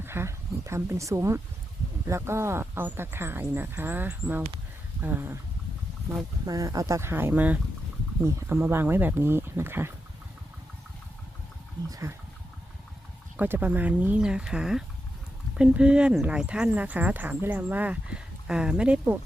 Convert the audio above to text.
นะคะทำเป็นซุ้ม แล้วก็เอาตะข่ายนะคะมา เอาตะข่ายมา นี่เอามาวางไว้แบบนี้นะคะ นี่ค่ะ ก็จะประมาณนี้นะคะ เพื่อนๆหลายท่านนะคะ ถามพี่แรมว่า ไม่ได้ปลูก